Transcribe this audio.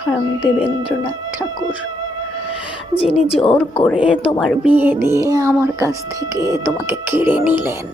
স্বয়ং দেবেন্দ্রনাথ ঠাকুর, যিনি জোর করে তোমার বিয়ে দিয়ে আমার কাছ থেকে তোমাকে কেড়ে নিলেন।